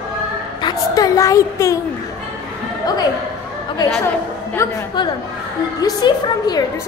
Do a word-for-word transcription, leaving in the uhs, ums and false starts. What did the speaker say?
That's the lighting. Okay. Okay, so The other- the other one. look, Hold on. You see from here, there's